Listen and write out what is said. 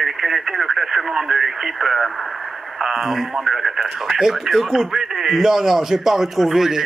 Quel était le classement de l'équipe au moment de la catastrophe? Écoute, non, j'ai pas retrouvé.